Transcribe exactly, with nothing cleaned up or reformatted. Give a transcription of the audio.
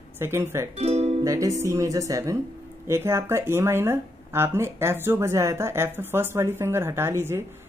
Second fret, that is C major seven. एक है आपका ए माइनर। आपने एफ जो बजाया था, एफ पे फर्स्ट वाली फिंगर हटा लीजिए।